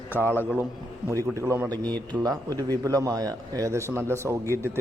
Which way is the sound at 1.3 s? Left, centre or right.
Centre.